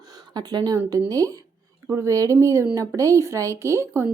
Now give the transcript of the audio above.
అట్లనే ఉంటుంది. ఇప్పుడు వేడి మీద ఉన్నప్పుడే ఈ ఫ్రైకి కొంచెం.